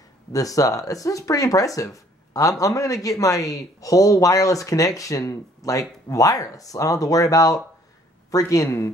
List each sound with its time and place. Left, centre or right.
0.3 s speech: left
8.3 s speech: left